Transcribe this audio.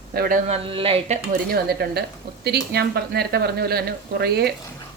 ഇവിടെ നല്ലതായിട്ട് മൊരിഞ്ഞ് വന്നിട്ടുണ്ട്. ഒത്തിരി ഞാൻ നേരത്തെ പറഞ്ഞ പോലെ തന്നെ കുറേ.